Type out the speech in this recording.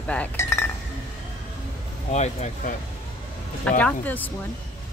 Back. I like backpack. I got this one.